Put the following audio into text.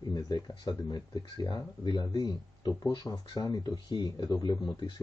Είναι 10 cm δεξιά, δηλαδή το πόσο αυξάνει το χ, εδώ βλέπουμε ότι